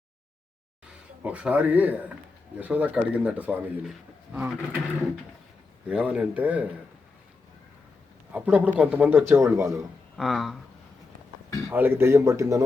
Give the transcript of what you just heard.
ఒకసారి యశోదక్క అడిగిందట స్వామీజీని, ఏమని అంటే, అప్పుడప్పుడు కొంతమంది వచ్చేవాళ్ళు, వాళ్ళకి దెయ్యం పట్టిందనో.